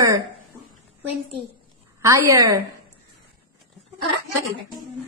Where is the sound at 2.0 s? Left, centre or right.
Centre.